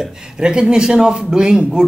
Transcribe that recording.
Recognition of doing good.